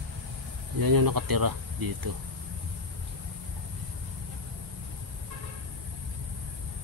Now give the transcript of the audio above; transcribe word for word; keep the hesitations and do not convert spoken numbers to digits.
Yan yung nakatira dito.